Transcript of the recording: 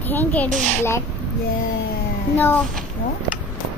Think it is black. Yeah. No. No?